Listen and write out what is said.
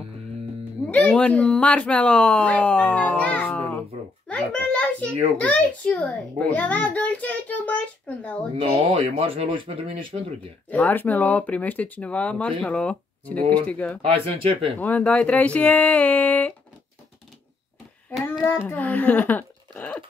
Un marshmallow! Marshmallow vreau. Marshmallow și dulciuri. Bun. Eu vreau dulciuri, tu marshmallow, ok? No, e marshmallow și pentru mine și pentru tine. Marshmallow, primește cineva marshmallow. Cine Bun. Câștigă? Hai să începem. 1, 2, 3 și... Am luat unul.